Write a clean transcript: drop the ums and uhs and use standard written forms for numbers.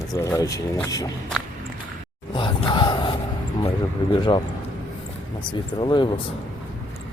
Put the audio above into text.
Незважаючи ні на що. Ладно, майже прибіжав на свій тролейбус.